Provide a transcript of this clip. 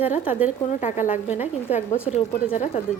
যারা তাদের কোনো টাকা লাগবে না, কিন্তু 1 বছরের উপরে যারা তাদের।